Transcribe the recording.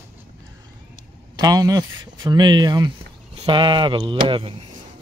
Tall enough for me, I'm 5'11".